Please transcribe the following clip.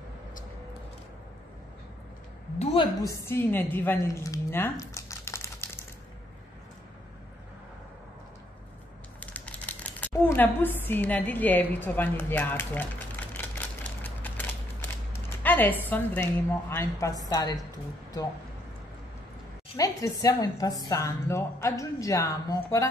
Due bustine di vanillina, una bustina di lievito vanigliato. Adesso andremo a impastare il tutto. Mentre stiamo impastando, aggiungiamo